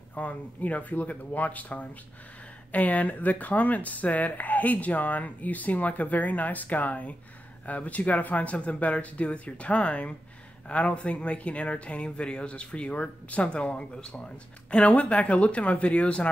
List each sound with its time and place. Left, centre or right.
0.1 s speech: left